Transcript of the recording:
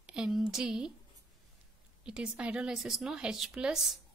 Mg, it is hydrolysis, no, H plus.